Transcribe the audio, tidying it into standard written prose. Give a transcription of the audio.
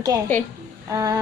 Okay.